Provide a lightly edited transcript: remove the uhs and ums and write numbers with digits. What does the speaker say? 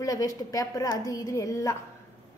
ஃபுல்லாக waste paper அது இதுன்னு எல்லாம்.